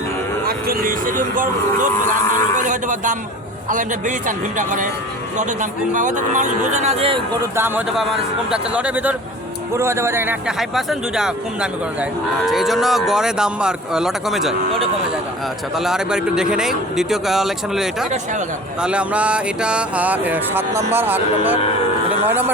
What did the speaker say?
48, এরকম গরু লোট বলে। আর মানুষ বলে হয়তো বা দাম আলাদা বেশি চান, ভীমটা করে লটের দাম কম পায়। হয়তো মানুষ বোঝে না যে গরুর দাম হয়তো বা মানুষ কম যাচ্ছে, লটের ভিতর গরু হয়তো বা দেখেন একটা হাই পার্সেন্ট, দুইটা কম দামি করা যায়। আচ্ছা, এই জন্য গড়ে দাম আর লটা কমে যায়। লটে কমে যায় দাম। আচ্ছা, তাহলে আরেকবার একটু দেখে নেই। দ্বিতীয় কালেকশন হলো এটা। এটা শ্যাওলা। তাহলে আমরা এটা 7 নাম্বার, 8 নাম্বার, এটা 9 নাম্বার।